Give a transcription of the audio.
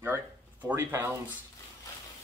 All right, 40 pounds.